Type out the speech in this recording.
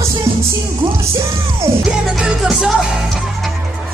Głośniej, głośniej! Jeden tylko co?